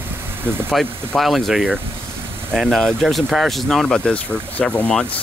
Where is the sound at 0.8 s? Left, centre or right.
Centre.